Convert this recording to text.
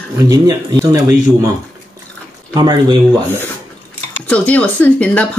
人家正在维修嘛，慢慢就维护完了。走进我视频的朋。